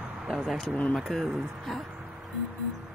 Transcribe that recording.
That was actually one of my cousins. Hi.